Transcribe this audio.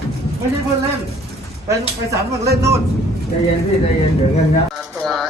ไม่ใช่เพื่อนเล่น ไปศาลสมัครเล่นนู่น ใจเย็นพี่ใจเย็นเดี๋ยวเงินนะ ตัว